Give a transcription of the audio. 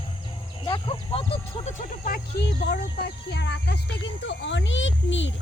দেখো কত ছোট ছোট পাখি, বড় পাখি, আর আকাশটা কিন্তু অনেক নীল।